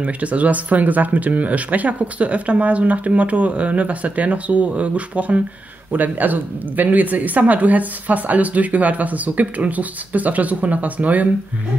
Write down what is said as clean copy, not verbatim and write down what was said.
Möchtest. Also du hast vorhin gesagt, mit dem Sprecher guckst du öfter mal so nach dem Motto, ne, was hat der noch so gesprochen? Oder also wenn du jetzt, ich sag mal, du hättest fast alles durchgehört, was es so gibt und suchst, bist auf der Suche nach was Neuem.